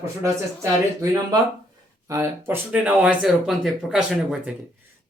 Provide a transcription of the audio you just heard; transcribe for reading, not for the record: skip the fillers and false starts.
প্রশ্নটা হচ্ছে 4-এর 2 নম্বর। প্রশ্নটি নেওয়া হয়েছে রূপান্তর প্রকাশনী বই থেকে।